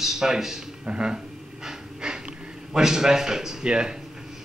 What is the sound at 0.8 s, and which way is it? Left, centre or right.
Speech, right.